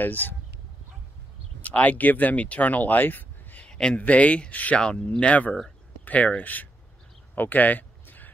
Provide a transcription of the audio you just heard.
I give them eternal life, and they shall never perish. Okay?